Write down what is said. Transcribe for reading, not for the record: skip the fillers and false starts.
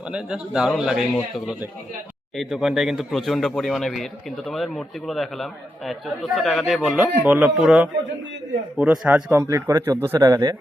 মানে জাস্ট দারুণ লাগে এই মুহূর্তগুলো দেখতে। এই দোকানটায় কিন্তু প্রচণ্ড পরিমাণে ভিড়, কিন্তু তোমাদের মূর্তিগুলো দেখালাম 1400 টাকা দিয়ে বললো পুরো পুরো সাজ কমপ্লিট করে 1400 টাকা দিয়ে।